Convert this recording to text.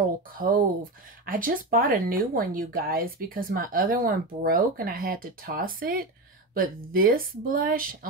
Cove. I just bought a new one, you guys, because my other one broke and I had to toss it. But this blush,